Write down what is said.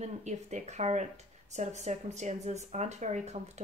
if their current set of circumstances aren't very comfortable.